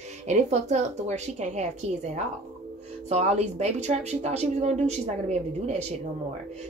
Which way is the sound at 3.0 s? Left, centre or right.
Right.